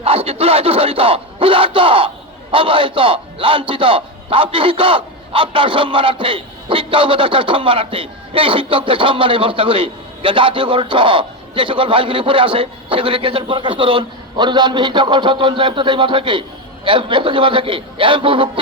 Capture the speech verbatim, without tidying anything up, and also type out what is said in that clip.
আজকে তুলায় দূষরিত, ক্ষুধার্ত, অবহেলিত, লাঞ্ছিত। আপনি শিক্ষক, আপনার সম্মানার্থে, শিক্ষা উপদেষ্টার সম্মানার্থে এই শিক্ষকদের সম্মানের ব্যবস্থা করে জাতীয়করণ সহ যে সকল ফাইলগুলি পড়ে আছে সেগুলি গেজেট প্রকাশ করুন। অনুদানবিহীন সকল স্বতন্ত্র ইবতেদায়ী মাদ্রাসাকে ইবতেদায়ী মাদ্রাসাকে এমপিভুক্তি।